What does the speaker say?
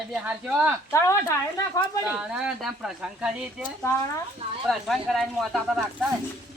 બે હારશો. તારો ઢાળી નાખવા પડી. તાણે ત્યાં પ્રસંગ કરી તે. તાણા. પ્રસંગ કરાઈને મોતા તો રાખતા ને.